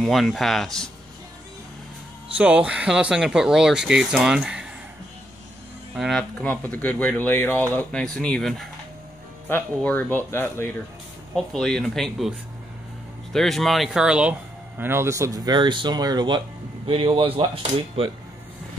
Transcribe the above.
One pass. So, unless I'm going to put roller skates on, I'm going to have to come up with a good way to lay it all out nice and even. But we'll worry about that later. Hopefully in a paint booth. So there's your Monte Carlo. I know this looks very similar to what the video was last week, but